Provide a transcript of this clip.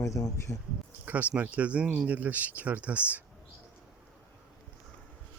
Meydan okuyor. Kars merkezinin yerleşik haritası.